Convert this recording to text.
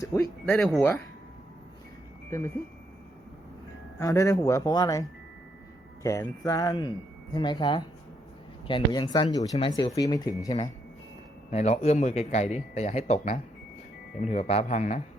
อุ้ยได้แต่หัว เดินไปสิ เอาได้แต่หัว เพราะว่าอะไร แขนสั้นใช่ไหมคะ แขนหนูยังสั้นอยู่ใช่ไหมเซลฟี่ไม่ถึงใช่ไหม ไหนลองเอื้อมมือไกลๆดิ แต่อย่าให้ตกนะ เดี๋ยวมันถือว่าป้าพังนะ